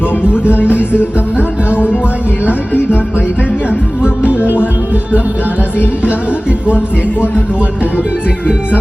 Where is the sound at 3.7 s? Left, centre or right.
Right.